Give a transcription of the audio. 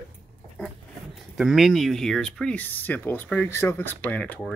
The menu here is pretty simple. It's pretty self-explanatory.